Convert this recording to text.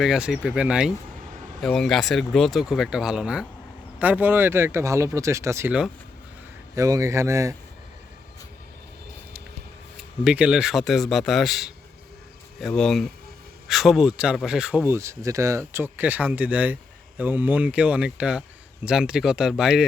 গাছেই পেঁপে নাই এবং গাছের গ্রোথও খুব একটা ভালো না। তারপরও এটা একটা ভালো প্রচেষ্টা ছিল। এবং এখানে বিকেলের সতেজ বাতাস এবং সবুজ, চারপাশে সবুজ, যেটা চোখকে শান্তি দেয় এবং মনকেও অনেকটা যান্ত্রিকতার বাইরে।